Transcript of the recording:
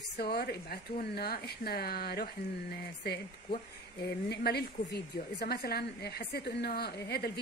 استفسار ابعتوا لنا، إحنا راح نساعدكم، بنعمل لكم فيديو. إذا مثلا حسيتوا انه هذا الفيديو.